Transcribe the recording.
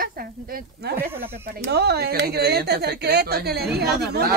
Casa. Entonces, por eso la preparé yo. No, el ingrediente secreto que le dije a Simón.